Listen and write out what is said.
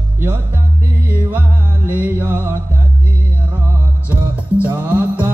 Ya dadi wali ya dadi raja. Jaga.